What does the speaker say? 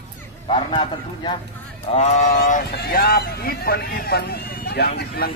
Karena tentunya setiap event-event yang diselenggarakan.